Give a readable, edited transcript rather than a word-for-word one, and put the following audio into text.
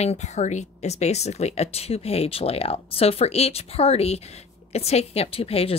Party is basically a 2-page layout. So for each party, it's taking up 2 pages.